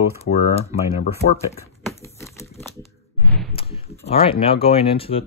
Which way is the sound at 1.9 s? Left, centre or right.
Centre.